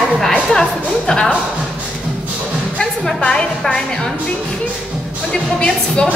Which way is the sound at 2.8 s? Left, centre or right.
Centre.